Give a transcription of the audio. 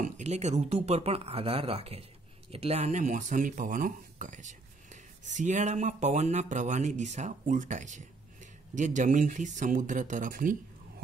એટલે કે ઋતુ પર પણ આધાર રાખે છે, એટલે આને મોસમી પવનો કહે છે. શિયાળામાં પવનના પ્રવાહની દિશા ઉલટાય છે, જે જમીનથી સમુદ્ર તરફની.